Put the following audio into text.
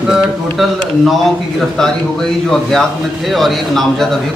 Total 9 की गिरफ्तारी हो गई जो अज्ञात में थे और एक नामजद अभियुक्त।